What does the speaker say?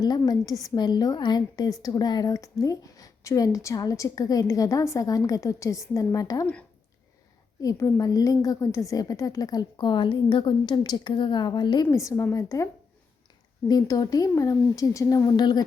మంచి smell and taste కూడా add అవుతుంది. చూడండి, చాలా చిక్కగా అయింది కదా, సగానికి అయితే వచ్చేసింది అనమాట. ఇప్పుడు మళ్ళీ ఇంకా కొంచెం సేపు అయితే అట్లా కలుపుకోవాలి. ఇంకా కొంచెం చిక్కగా కావాలి మిశ్రమం అయితే. దీంతో మనం చిన్న చిన్న ఉండలుగా.